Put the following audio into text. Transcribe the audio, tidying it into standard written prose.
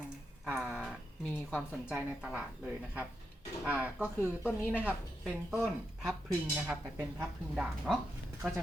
มีความสนใจในตลาดเลยนะครับ ก็คือต้นนี้นะครับเป็นต้นพลับพลึงนะครับ แต่เป็นพลับพลึงด่างเนาะก็จะ